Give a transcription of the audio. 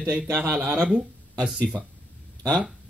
Ka haala Arabu, as-sifa.